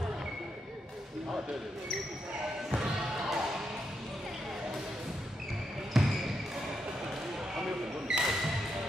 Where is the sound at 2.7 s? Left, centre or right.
Centre.